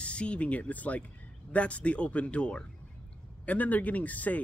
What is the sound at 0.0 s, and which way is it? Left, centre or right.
A man's voice, left.